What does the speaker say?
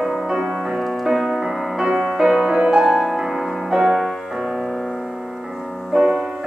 (no speech)